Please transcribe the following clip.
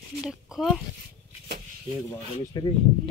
देखो। एक बात है मिस्त्री।